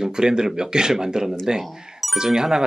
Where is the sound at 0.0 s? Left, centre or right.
Centre.